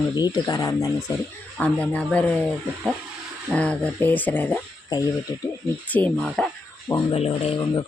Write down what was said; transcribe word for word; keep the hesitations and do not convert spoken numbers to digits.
உங்கள் வீட்டுக்காராக இருந்தாலும் சரி, அந்த நபருக்கிட்ட பேசுகிறத கையை விட்டுட்டு நிச்சயமாக உங்களுடைய உங்கள்.